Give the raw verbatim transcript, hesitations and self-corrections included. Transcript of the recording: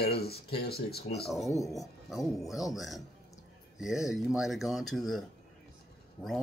It is K F C exclusive. Oh, oh well then. Yeah, you might have gone to the wrong.